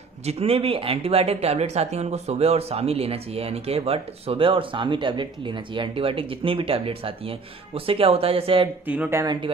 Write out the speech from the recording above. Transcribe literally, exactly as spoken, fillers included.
जितने भी antibiotic tablets आती हैं उनको सुबह और शाम ही लेना चाहिए, यानी कि बट सुबह और शाम ही टैबलेट लेना चाहिए। एंटीबायोटिक जितनी भी टैबलेट्स आती हैं उससे क्या होता है, जैसे तीनों टाइम एंटीबायोटिक।